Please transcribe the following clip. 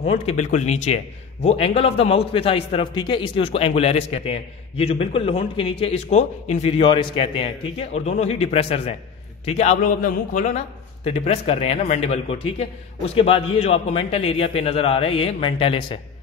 होंठ के बिल्कुल नीचे है। वो angle of the mouth पे था इस तरफ, ठीक है, इसलिए उसको एंगुलरिस कहते हैं। ये जो बिल्कुल होंठ के नीचे, इसको इंफीरियोरिस कहते हैं, ठीक है। और दोनों ही डिप्रेसर्स हैं, ठीक है। आप लोग अपना मुंह खोलो ना तो डिप्रेस कर रहे हैं ना मैंडिबल को, ठीक है। उसके बाद ये जो आपको मेंटल एरिया पे नजर आ रहा है ये मेंटालिस है।